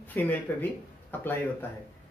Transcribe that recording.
Female पे भी apply होता है।